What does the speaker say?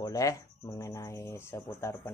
Boleh mengenai seputar.